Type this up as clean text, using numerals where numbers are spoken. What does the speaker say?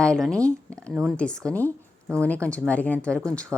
కడాయిలోని నూనె తీసుకొని నూనె కొంచెం మరిగినంత వరకు ఉంచుకోవాలి.